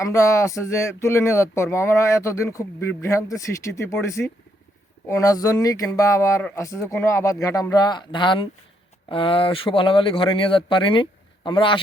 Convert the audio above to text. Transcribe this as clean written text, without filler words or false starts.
আমরা আছে যে তুলে নিয়ে যেতে পারবো। আমরা এতদিন খুব বিভ্রান্তি সৃষ্টিতে পড়েছি ওনার জন্যই, কিংবা আবার আছে যে কোনো আবাদঘাট আমরা ধান সুভালাভালি ঘরে নিয়ে যেতে পারিনি। আমরা।